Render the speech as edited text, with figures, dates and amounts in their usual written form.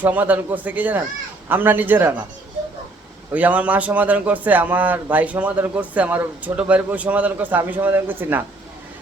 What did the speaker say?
সমাধান করছে কি জানেন? আমরা নিজেরা না, ওই আমার মা সমাধান করছে, আমার ভাই সমাধান করছে, আমার ছোট ভাইয়ের বউ সমাধান করছে, আমি সমাধান করছি না।